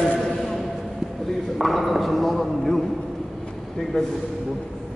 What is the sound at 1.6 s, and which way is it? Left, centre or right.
Speech, centre.